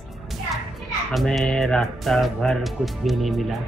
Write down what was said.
हमें रास्ता भर कुछ भी नहीं मिला।